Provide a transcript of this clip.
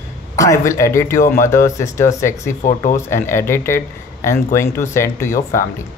I will edit your mother, sister sexy photos and edit it and going to send to your family.